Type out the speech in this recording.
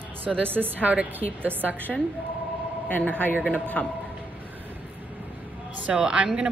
So this is how to keep the suction and how you're gonna pump. So I'm gonna